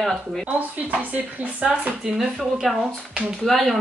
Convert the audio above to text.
À trouver. Ensuite, il s'est pris ça, c'était 9,40 €. Donc là, il y en